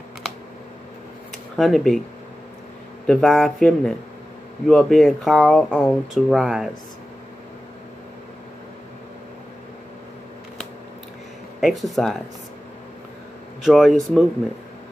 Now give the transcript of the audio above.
Honeybee, divine feminine, you are being called on to rise. Exercise, joyous movement.